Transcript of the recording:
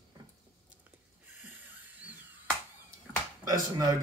That's a no.